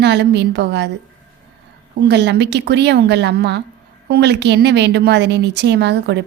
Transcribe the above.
நாளும் வீண் போகாது. உங்கள் நம்பிக்கைக்குரிய உங்கள் அம்மா உங்களுக்கு என்ன வேண்டுமோ அதனை நிச்சயமாக கொடுப்பார்.